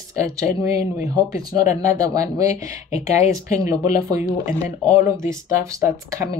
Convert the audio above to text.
Genuine. We hope it's not another one where a guy is paying lobola for you and then all of this stuff starts coming.